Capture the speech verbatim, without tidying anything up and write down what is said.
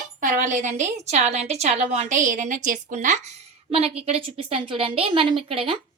పర్వాలేదండి, చాలా అంటే చాలా బాగుంటాయి ఏదైనా చేసుకున్నా. మనకి ఇక్కడ చూపిస్తాను చూడండి. మనం ఇక్కడ.